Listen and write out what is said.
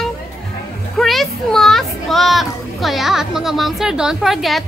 Christmas po. Kaya at mga ma'am sir, don't forget.